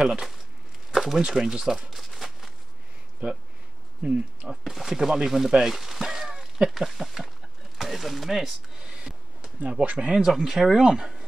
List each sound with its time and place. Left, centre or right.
0.0 s speech: centre
0.9 s a sound: centre
3.2 s speech: right
4.0 s speech: centre
4.6 s speech: centre
6.9 s a sound: centre
9.6 s speech: right